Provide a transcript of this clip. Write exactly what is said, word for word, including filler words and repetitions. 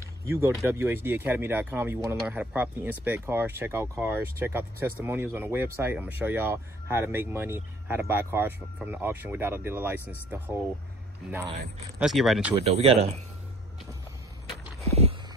You go to W H D Academy dot com. You wanna learn how to properly inspect cars, check out cars, check out the testimonials on the website. I'm gonna show y'all how to make money, how to buy cars from, from the auction without a dealer license, the whole nine. Let's get right into it though. We got a